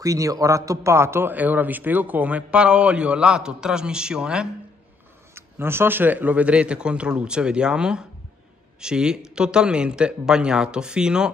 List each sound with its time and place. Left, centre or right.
0.0 s a man's voice: centre